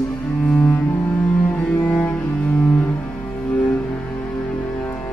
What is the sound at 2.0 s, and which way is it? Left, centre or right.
Cello, left.